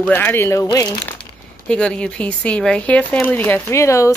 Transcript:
But I didn't know when. Here go the UPC right here, family. We got 3 of those.